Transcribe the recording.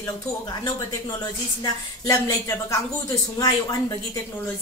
ꯂꯧꯊꯣꯛꯑꯒ ꯑꯅꯧꯕ ꯇꯦꯛꯅꯣꯂꯣꯖꯤꯁꯤꯅ ꯂꯝ ꯂꯩꯇ꯭ꯔꯕ ꯀꯥꯡꯕꯨꯗꯁꯨ ꯉꯥ ꯌꯣꯛꯍꯟꯕꯒꯤ ꯇꯦꯛꯅꯣꯂꯣꯖꯤ꯫